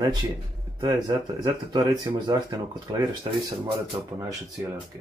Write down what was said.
Znači, to je zato to recimo zahtjevno kod klavira što vi sad morate oponašati cijeli orkestar.